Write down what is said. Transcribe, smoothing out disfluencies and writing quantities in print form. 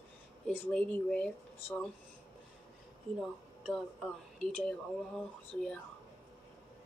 Is Lady Red. So, you know, the DJ of Omaha. So yeah.